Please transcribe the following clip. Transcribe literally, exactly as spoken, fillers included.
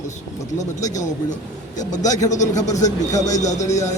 મતલબ એટલે કહેવો પડ્યો કે બધા ખેડૂતોને ખબર છે કે ભીખાભાઈ જાદડિયા.